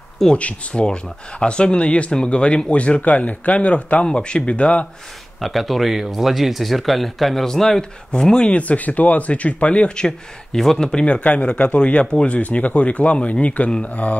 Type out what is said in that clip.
Очень сложно. Особенно если мы говорим о зеркальных камерах, там вообще беда, о которой владельцы зеркальных камер знают. В мыльницах ситуация чуть полегче. И вот, например, камера, которой я пользуюсь, никакой рекламы, Nikon.